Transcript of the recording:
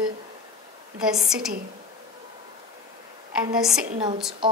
The city. And the signals.